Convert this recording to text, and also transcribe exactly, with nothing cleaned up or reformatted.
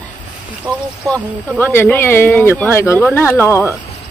Có tiền nữa nhiều có hai còn có nó lo.